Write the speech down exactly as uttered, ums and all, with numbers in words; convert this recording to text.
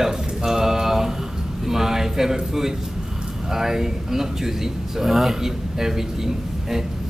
Uh, my favorite food, I I'm not choosing, so I can eat everything. And.